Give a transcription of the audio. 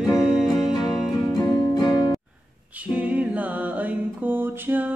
Chỉ là anh cô.